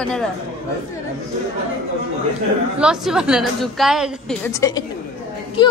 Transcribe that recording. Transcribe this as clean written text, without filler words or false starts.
भनेर लस्सी भनेर झुक्कायो यो चाहिँ। के?